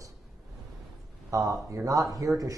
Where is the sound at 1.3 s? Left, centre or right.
Right.